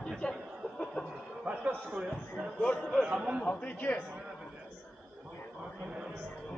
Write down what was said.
Kaç kaç skor ya? 4-0. Tamam mı? 6-2.